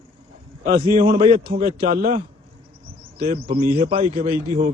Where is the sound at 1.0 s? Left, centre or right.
Centre.